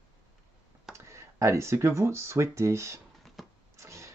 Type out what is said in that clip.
Allez, ce que vous souhaitez.